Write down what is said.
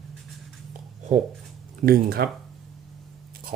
6 1 ครับ